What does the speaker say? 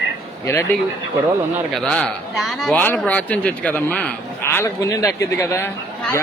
ఇలాంటి కుర్రోళ్ళు ఉన్నారు కదా, వాళ్ళని ప్రోత్సహించవచ్చు కదమ్మా, వాళ్ళకి పుణ్యం దక్కిద్ది కదా.